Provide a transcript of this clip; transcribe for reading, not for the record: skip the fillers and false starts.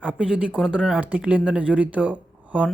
আপনি যদি কোনো ধরনের আর্থিক লেনদেনে জড়িত হন।